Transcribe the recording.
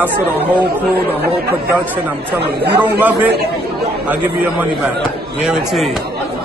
To the whole crew, the whole production. I'm telling you, you don't love it, I'll give you your money back. Guaranteed.